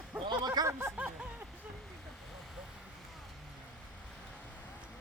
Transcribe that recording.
Bana bakar mısın diyor.